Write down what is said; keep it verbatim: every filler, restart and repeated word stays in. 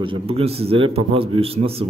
Hocam. Bugün sizlere papaz büyüsü nasıl